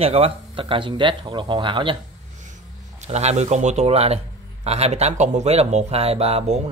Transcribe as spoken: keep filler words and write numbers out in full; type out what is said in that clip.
Nha các bác, tất cả zin đét hoặc là hoàn hảo nha. Là hai mươi con Motorola này, à, hai mươi tám con mua vé là một hai ba bốn.